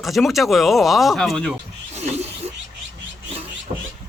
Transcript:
같이 먹자고요. 아. 자, 먼저.